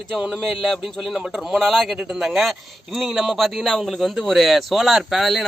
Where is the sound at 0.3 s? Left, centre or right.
Centre.